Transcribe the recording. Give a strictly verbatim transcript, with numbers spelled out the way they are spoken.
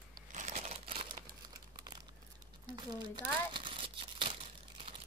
That's what we got.